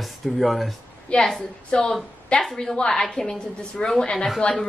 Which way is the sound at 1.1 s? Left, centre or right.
Left.